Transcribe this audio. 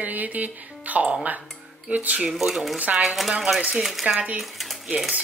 呢啲糖啊，要全部溶晒咁樣，我哋先至加啲椰絲。